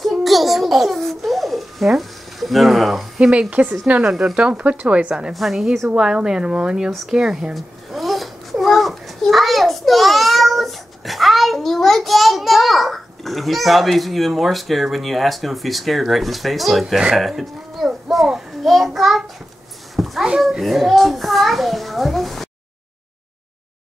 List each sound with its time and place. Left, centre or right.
0.0 s a sound: centre
3.2 s speech: centre
4.1 s speech: centre
5.3 s a child's voice: centre
7.5 s a child's voice: centre
17.1 s a sound: centre
20.0 s a child's voice: centre